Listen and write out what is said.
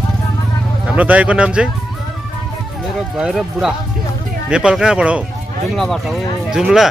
हाम्रो दाईको नाम चाहिँ? मेरो भैरव बुढा। नेपाल कहाँबाट हो? जुम्लाबाट हो। जुम्ला।